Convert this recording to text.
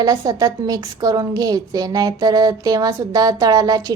त्याला सतत मिक्स करून घ्यायचे, नाहीतर तेव्हासुद्धा तळाला.